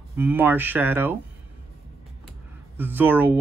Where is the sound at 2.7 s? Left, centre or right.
Centre.